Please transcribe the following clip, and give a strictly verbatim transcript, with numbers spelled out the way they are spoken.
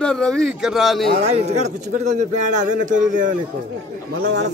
రవి ఇక్కడ రాని. ఇంటికాడ కూర్చోపెట్టుకొని చెప్పాడు, అదే తెలియదు నీకు మళ్ళీ.